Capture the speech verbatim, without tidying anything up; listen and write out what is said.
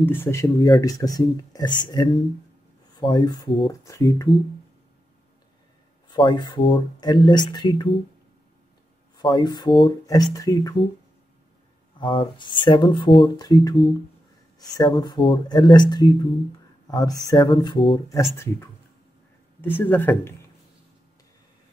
In this session we are discussing S N five four three two, five four L S three two, five four S three two, or seven four three two, seven four L S three two, or seven four S three two. This is a family.